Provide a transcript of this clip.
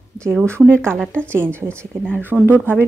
যে রসুনের কালারটা চেঞ্জ হয়েছে কিনা। সুন্দরভাবে।